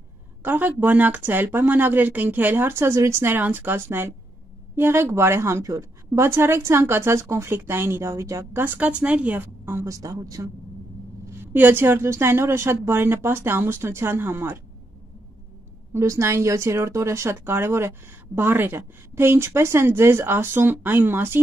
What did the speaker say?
Կարող եք բանակցել, պայմանագրեր կնքել, հարցազրույցներ անցկացնել։ Եղեք բարեհամբույր, բացառեք ցանկացած կոնֆլիկտային իրավիճակ, կասկածներ և անվստահություն։ Յոթերորդ լուսնային օրը շատ բարենպաստ է ամուսնության համար։ Լուսնային յոթերորդ օրը շատ կարևոր է բառերը, թե ինչպես են ձեզ ասում այն մասին,